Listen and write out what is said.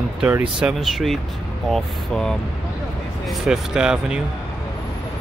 37th Street off 5th Avenue.